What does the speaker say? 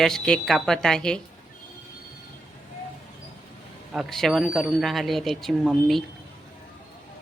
यश cake कापत आहे. अक्षवण करून राहिली आहे त्याची मम्मी.